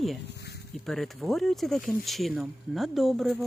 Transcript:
І перетворюється таким чином на добриво.